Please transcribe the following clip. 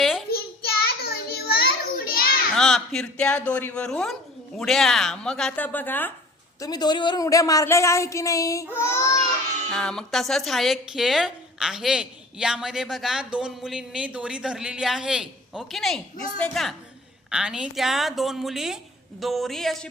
फिरत्या दोरीवर उड्या. हा, फिरत्या दोरीवरून उड्या. मग आता बघा, तुम्ही दोरीवरून उड्या मारल्या आहे की नाही? हा, मग तसाच हा एक खेळ आहे. यामध्ये बघा, दोन मुलींनी दोरी धरलेली आहे, हो की नाही? दिसते का? आणि त्या दोन मुली दोरी अशी.